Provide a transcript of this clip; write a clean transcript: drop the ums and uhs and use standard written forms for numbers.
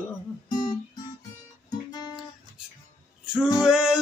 True as